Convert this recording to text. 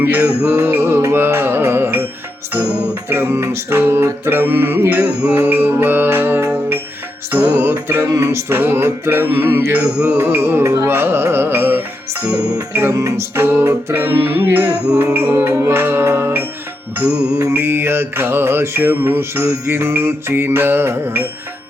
యెహోవా, స్తోత్రం స్తోత్రం యెహోవా, స్తోత్రం స్తోత్రం యెహోవా, స్తోత్రం స్తోత్రం యెహోవా. భూమి ఆకాశము సృజించిన.